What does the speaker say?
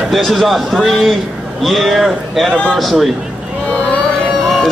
This is our 3-year anniversary.